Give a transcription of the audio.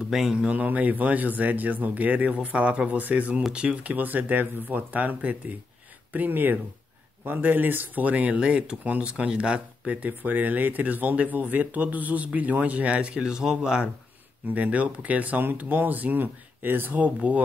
Tudo bem? Meu nome é Ivan José Dias Nogueira e eu vou falar para vocês o motivo que você deve votar no PT. Primeiro, quando eles forem eleitos, quando os candidatos do PT forem eleitos, eles vão devolver todos os bilhões de reais que eles roubaram, entendeu? Porque eles são muito bonzinhos, eles roubou.